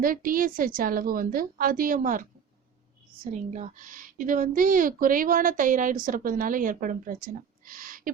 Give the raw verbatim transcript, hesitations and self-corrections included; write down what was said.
TSH அளவு வந்து அதிகமாக இருக்கும். சரிங்களா? இது வந்து குறைவான தைராய்டு சுரப்பதுனால ஏற்படும் பிரச்சனை.